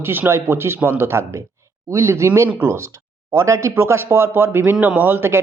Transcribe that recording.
25/9/25 বন্ধ থাকবে, will remain closed. অর্ডারটি প্রকাশ পাওয়ার পর বিভিন্ন মহল থেকে।